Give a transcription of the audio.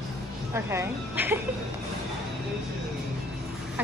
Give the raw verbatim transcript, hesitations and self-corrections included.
Okay.